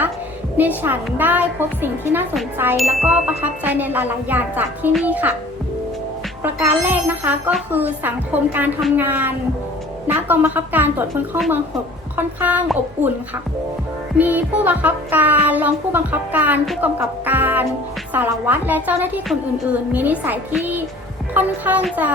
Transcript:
ดิฉันได้พบสิ่งที่น่าสนใจแล้วก็ประทับใจในหลาย ๆ อย่างจากที่นี่ค่ะ ประการแรกนะคะก็คือสังคมการทำงานณกองบังคับการตรวจคนเข้าเมือง 6 ค่อนข้างอบอุ่นค่ะ มีผู้บังคับการรองผู้บังคับการ ผู้กำกับการ สารวัตรและเจ้าหน้าที่คนอื่น ๆ มีนิสัยที่ค่อนข้างจะ